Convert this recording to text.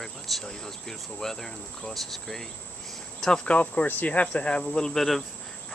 Very much so. You know, it's beautiful weather and the course is great. Tough golf course. You have to have a little bit of